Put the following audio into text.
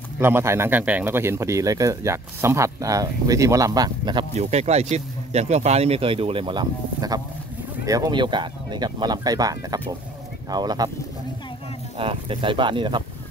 เรามาถ่ายหนังกลางแปลงแล้วก็เห็นพอดีเลยก็อยากสัมผัสเวทีหมอลำบ้างนะครับ อยู่ใกล้ๆชิดอย่างเฟื่องฟ้านี่ไม่เคยดูเลยหมอลำนะครับ เดี๋ยวก็มีโอกาสนี่ครับหมอลำใกล้บ้านนะครับผมเอาละครับ ใกล้ๆบ้านนี่นะครับ